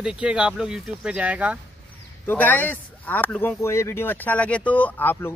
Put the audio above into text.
देखिएगा आप लोग, यूट्यूब पे जाएगा। तो गाइस आप लोगों को ये वीडियो अच्छा लगे तो आप लोग।